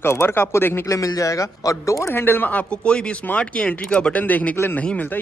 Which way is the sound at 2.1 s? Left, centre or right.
Left.